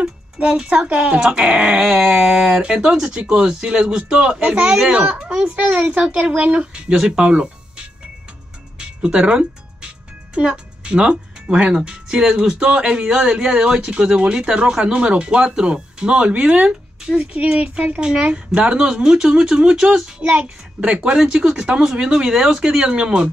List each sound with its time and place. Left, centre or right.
0.0 s speech: centre
20.1 s speech: right